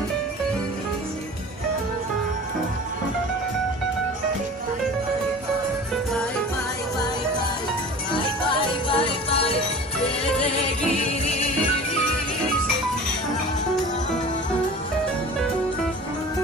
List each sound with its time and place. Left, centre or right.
8.5 s music: centre